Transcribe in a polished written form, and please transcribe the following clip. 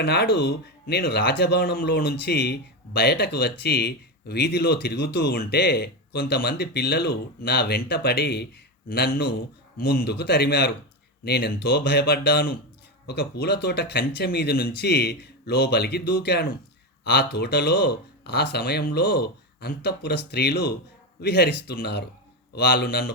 ఒకనాడు నేను రాజభవనంలో నుంచి బయటకు వచ్చి వీధిలో తిరుగుతూ ఉంటే కొంతమంది పిల్లలు నా వెంటపడి నన్ను ముందుకు తరిమారు. నేనెంతో భయపడ్డాను. ఒక పూల తోట కంచె మీది నుంచి లోపలికి దూకాను. ఆ తోటలో ఆ సమయంలో అంతఃపుర స్త్రీలు విహరిస్తున్నారు. వాళ్ళు నన్ను.